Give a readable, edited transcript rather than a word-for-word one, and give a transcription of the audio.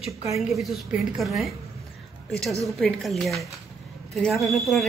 चिपकाएंगे अभी तो पेंट कर रहे हैं, इस टाइप से इसको पेंट कर लिया है। फिर यहाँ पे हमने पूरा।